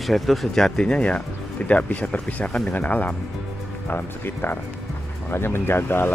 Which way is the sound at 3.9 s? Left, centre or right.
Left.